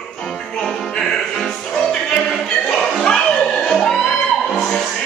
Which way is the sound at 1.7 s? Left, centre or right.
Centre.